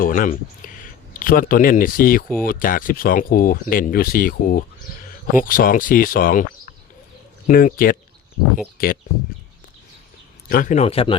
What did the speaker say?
ตัวนำ ส่วนตัวเน้นนี่4คู่จาก12คู่เน้นอยู่4คู่62 42 17 67อ่ะพี่น้องแคปหน่อย